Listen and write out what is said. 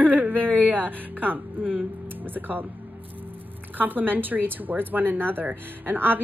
Very, what's it called? Complimentary towards one another. And obviously,